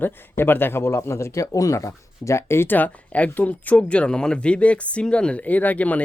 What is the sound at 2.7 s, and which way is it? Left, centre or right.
Speech, left.